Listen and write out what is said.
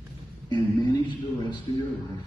And manage the rest of your life.